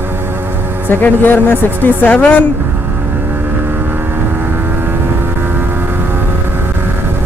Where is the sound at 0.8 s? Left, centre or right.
Left.